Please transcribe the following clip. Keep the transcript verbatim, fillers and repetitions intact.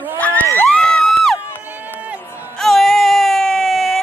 Oh,